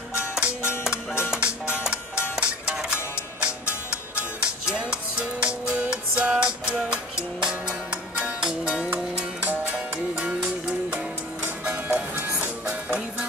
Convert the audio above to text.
Your gentle words are broken. So leave.